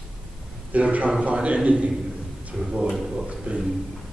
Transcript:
They'll try and find anything to avoid what's been.